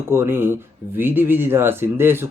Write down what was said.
కొని వీధి వీధిన సిందేసు.